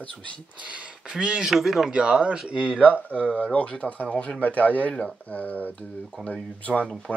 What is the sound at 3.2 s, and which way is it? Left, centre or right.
Speech, left.